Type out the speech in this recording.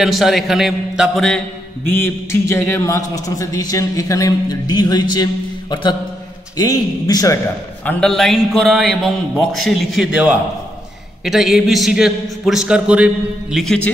Answer এখানে, তারপরে B ঠিক জায়গায় মার্কস মাস্টারমশাই দিয়েছেন, এখানে ডি হয়েছে। অর্থাৎ এই বিষয়টা আন্ডারলাইন করা এবং বক্সে লিখে দেওয়া, এটা ABCD পরিষ্কার করে লিখেছে।